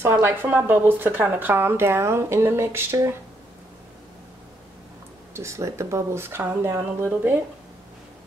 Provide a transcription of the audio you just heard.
So I like for my bubbles to kind of calm down in the mixture. Just let the bubbles calm down a little bit.